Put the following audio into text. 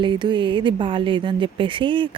లేదు, ఏది బాగాలేదు అని చెప్పేసి.